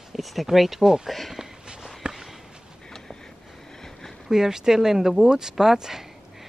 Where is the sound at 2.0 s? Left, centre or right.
Right.